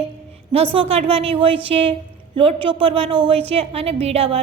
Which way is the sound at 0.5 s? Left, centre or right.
Right.